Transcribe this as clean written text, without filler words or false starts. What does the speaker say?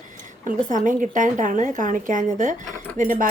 നമുക്ക് സമയം കിട്ടാനായിട്ടാണ് കാണിക്കാഞ്ഞത്. ഇതിന്റെ.